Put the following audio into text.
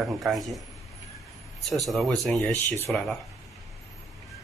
很干净，厕所的卫生也洗出来了。